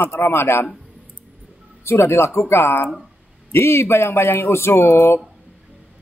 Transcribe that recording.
Ramadan sudah dilakukan, dibayang-bayangi Usup.